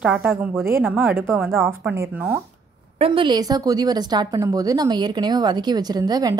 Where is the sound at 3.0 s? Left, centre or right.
Right.